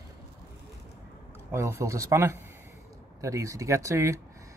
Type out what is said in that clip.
Oil filter spanner, dead easy to get to.